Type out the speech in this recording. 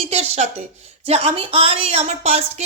অতীতের সাথে, যে আমি আর এই আমার পাস্টকে।